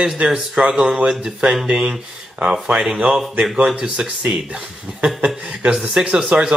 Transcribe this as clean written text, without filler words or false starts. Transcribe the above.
They're struggling with, defending, fighting off, they're going to succeed. Because the Six of Swords